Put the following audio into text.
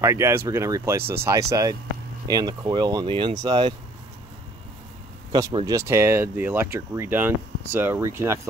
All right, guys, we're going to replace this Hyside and the coil on the inside. Customer just had the electric redone, so reconnect